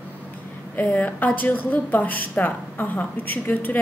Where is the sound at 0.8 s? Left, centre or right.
Left.